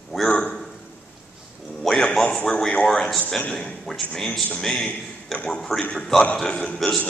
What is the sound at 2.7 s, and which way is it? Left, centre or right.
A man's voice, centre.